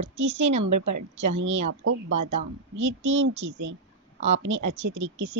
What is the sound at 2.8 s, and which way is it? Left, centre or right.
A woman's voice, right.